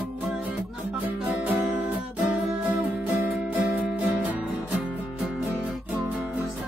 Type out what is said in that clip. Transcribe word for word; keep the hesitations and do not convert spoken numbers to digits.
Ay napakababaw. Hindi ko.